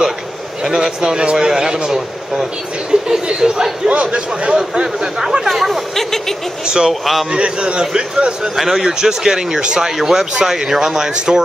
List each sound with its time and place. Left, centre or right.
0.7 s a man's voice: centre
4.6 s speech: centre
5.5 s speech: centre
6.6 s speech: centre
6.9 s speech: centre
7.2 s a man's voice: right
8.5 s speech: centre